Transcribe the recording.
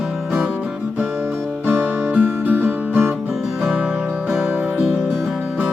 (no speech)